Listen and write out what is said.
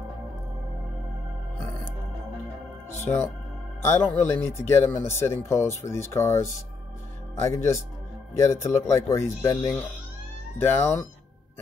All right. So I don't really need to get him in a sitting pose for these cars. I can just get it to look like where he's bending down.